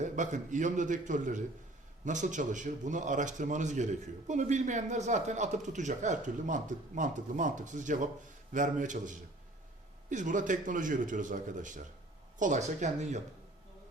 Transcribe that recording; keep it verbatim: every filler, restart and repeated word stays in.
Bakın, iyon dedektörleri nasıl çalışır, bunu araştırmanız gerekiyor. Bunu bilmeyenler zaten atıp tutacak. Her türlü mantık, mantıklı mantıksız cevap vermeye çalışacak. Biz burada teknoloji üretiyoruz arkadaşlar. Kolaysa kendin yap.